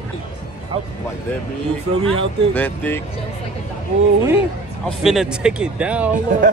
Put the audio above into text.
Like that big. You feel me? How thick? That thick. Ooh, I'm finna take it down.